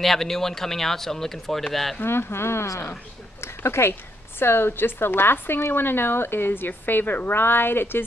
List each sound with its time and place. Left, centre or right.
0.0 s speech: centre
2.0 s speech: left
3.3 s a sound: left
4.4 s a woman's voice: left